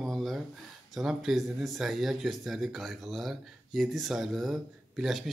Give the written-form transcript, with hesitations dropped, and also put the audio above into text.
Zamanlar Cənab Prezidentin səhiyyəyə göstərdiyi qayğılar 7 saylı Birləşmiş.